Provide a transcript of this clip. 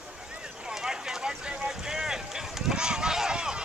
Come on, right there, right there, right there. Come on, Russell.